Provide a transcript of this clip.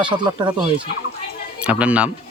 7 লাখ টাকা তো হয়েছে। আপনার নাম?